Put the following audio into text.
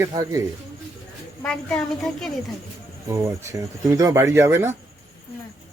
থাকে? বাড়িতে আমি থাকি আর এ থাকি। ও আচ্ছা, তো তুমি তোমার বাড়ি যাবে না? না।